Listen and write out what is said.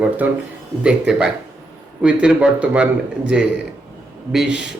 পরিবর্তন দেখতে পায়। কুয়েতের বর্তমান যে 20